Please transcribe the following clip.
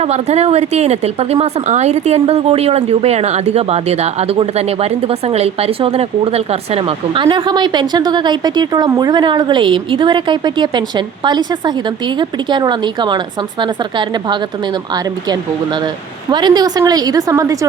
വർധനവ് വരുത്തിയ ഇനത്തിൽ പ്രതിമാസം 1050 കോടിയോളം രൂപയാണ് അധിക ബാധ്യത. അതുകൊണ്ട് തന്നെ വരും ദിവസങ്ങളിൽ പരിശോധന കൂടുതൽ കർശനമാക്കും. അനർഹമായി പെൻഷൻ തുക കൈപ്പറ്റിയിട്ടുള്ള മുഴുവൻ ആളുകളെയും ഇതുവരെ കൈപ്പറ്റിയ പെൻഷൻ പലിശ സഹിതം തിരികെ പിടിക്കാനുള്ള നീക്കമാണ് സംസ്ഥാന സർക്കാരിന്റെ ഭാഗത്തു നിന്നും ആരംഭിക്കാൻ പോകുന്നത്. വരും ദിവസങ്ങളിൽ ഇത് സംബന്ധിച്ചുള്ള